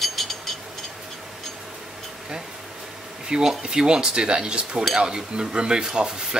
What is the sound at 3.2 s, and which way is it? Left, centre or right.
Speech, centre.